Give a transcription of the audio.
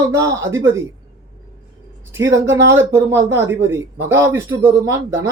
தான் அதிபதி. ஸ்ரீரங்கநாத பெருமாள் தான் அதிபதி. மகாவிஷ்ணு பெருமான்.